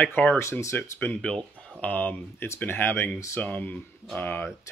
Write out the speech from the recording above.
My car, since it's been built, it's been having some